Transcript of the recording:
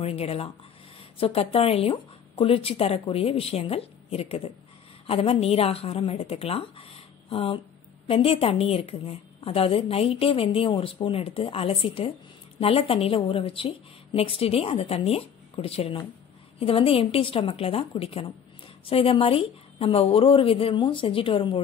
முழுங்கிடலாம். So கத்தாழையிலையும் குளிர்ச்சி தரக்கூடிய விஷயங்கள் இருக்குது. அது மாதிரி நீராகாரம் எடுத்துக்கலாம். வெந்தய தண்ணி இருக்குங்க. அதாவது நைட்டே வெந்தயம் ஒரு ஸ்பூன் எடுத்து அலசிட்டு நல்ல தண்ணியில் ஊற வச்சு நெக்ஸ்ட் டே அந்த தண்ணியை குடிச்சிடணும். இது வந்து எம்டி ஸ்டமக்கில் தான் குடிக்கணும். ஸோ இதை மாதிரி நம்ம ஒரு ஒரு விதமும் செஞ்சுட்டு வரும்போது.